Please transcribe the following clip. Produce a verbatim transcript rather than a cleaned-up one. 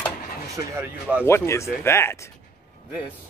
I'm gonna show you how to utilize the tool What is today. that? This